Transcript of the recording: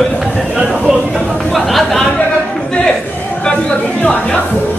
야, 너 누가 나 아니야? 나 근데 나 누가 동료 아니야?